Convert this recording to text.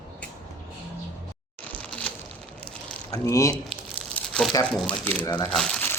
อันนี้ พกแคบหมูมากินอีกแล้วนะครับ